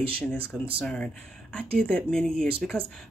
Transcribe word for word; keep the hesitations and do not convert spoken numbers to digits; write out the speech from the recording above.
Is concerned. I did that many years because